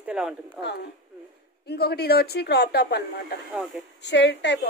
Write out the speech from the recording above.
ఇలా ఉంటుంది. ఇంకొకటి ఇది వచ్చి క్రాప్ టాప్ అన్నమాట. Okay. Shirt type.